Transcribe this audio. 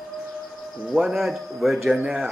Ve.